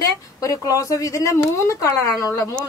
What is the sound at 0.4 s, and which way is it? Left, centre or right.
Speech, left.